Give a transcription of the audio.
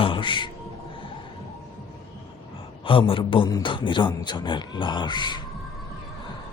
লাশ, আমার বন্ধু নিরঞ্জনের লাশ।